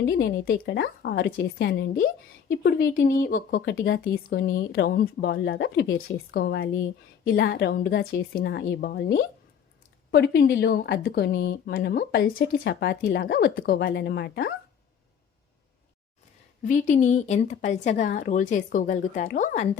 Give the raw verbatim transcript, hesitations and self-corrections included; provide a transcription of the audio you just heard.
నేనైతే ఇక్కడ ఆరు చేశానండి. ఇప్పుడు వీటిని ఒక్కొక్కటిగా తీసుకొని రౌండ్ బాల్ లాగా ప్రిపేర్ చేసుకోవాలి. ఇలా రౌండ్గా చేసిన ఈ బాల్ని పొడిపిండిలో అద్దుకొని మనము పల్చటి చపాతీలాగా ఒత్తుకోవాలన్నమాట. వీటిని ఎంత పల్చగా రోల్ చేసుకోగలుగుతారో అంత.